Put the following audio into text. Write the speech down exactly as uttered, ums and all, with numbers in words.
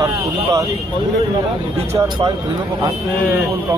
তার পরিবার বিচার পায়। তৃণমূল।